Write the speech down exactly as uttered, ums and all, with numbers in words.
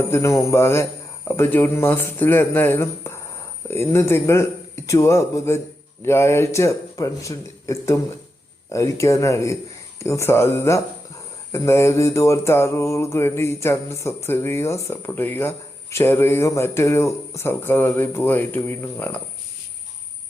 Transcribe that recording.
ത്തിന് മുമ്പാകെ. അപ്പോൾ ജൂൺ മാസത്തിൽ എന്തായാലും ഇന്ന് തിങ്കൾ, ചൊവ്വ, ബുധൻ, വ്യാഴാഴ്ച പെൻഷൻ എത്തും ആയിരിക്കാനായിരിക്കും സാധ്യത. എന്തായാലും ഇതുപോലത്തെ അറിവുകൾക്ക് വേണ്ടി ഈ ചാനൽ സബ്സ്ക്രൈബ് ചെയ്യുക, സപ്പോർട്ട് ചെയ്യുക, ഷെയർ ചെയ്യുക. മറ്റൊരു സർക്കാർ അറിയിപ്പുമായിട്ട് വീണ്ടും കാണാം.